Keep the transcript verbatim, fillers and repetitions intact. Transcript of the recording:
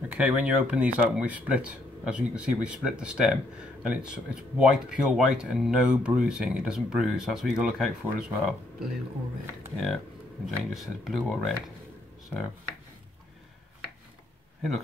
Okay, when you open these up, and we split, as you can see, we split the stem, and it's it's white, pure white, and no bruising. It doesn't bruise. That's what you got to look out for as well. Blue or red. Yeah, and Jane just says blue or red. So it looks.